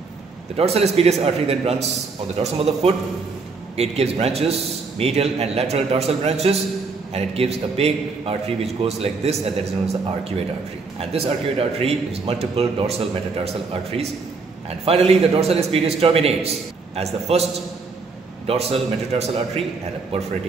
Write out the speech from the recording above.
The dorsalis pedis artery then runs on the dorsum of the foot. It gives branches, medial and lateral tarsal branches, and it gives a big artery which goes like this, and that is known as the arcuate artery. And this arcuate artery gives multiple dorsal metatarsal arteries. And finally, the dorsalis pedis terminates as the first dorsal metatarsal artery and a perforating.